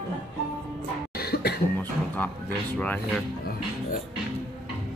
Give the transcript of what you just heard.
Almost forgot this right here.